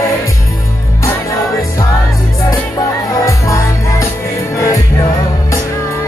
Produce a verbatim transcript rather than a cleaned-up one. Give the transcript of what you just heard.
I know it's hard to take, but her mind has been made up.